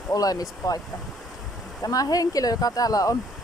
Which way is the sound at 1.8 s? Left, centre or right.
Left.